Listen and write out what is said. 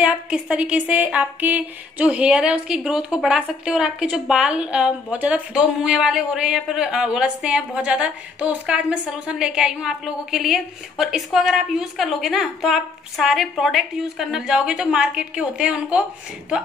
आप किस तरीके से आपके जो हेयर है उसकी ग्रोथ को बढ़ा सकते हो और आपके जो बाल बहुत ज़्यादा दो मुँहे वाले हो रहे हैं या फिर उलझते हैं बहुत ज़्यादा, तो उसका आज मैं सोल्यूशन लेके आई हूँ आप लोगों के लिए। और इसको अगर आप यूज़ कर लोगे ना तो आप सारे प्रोडक्ट यूज़ करना जाओगे जो मार्केट के होते हैं उनको, तो।